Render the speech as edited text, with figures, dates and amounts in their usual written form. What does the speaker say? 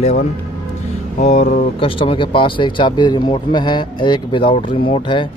11। और कस्टमर के पास एक चाबी रिमोट में है, एक विदाउट रिमोट है।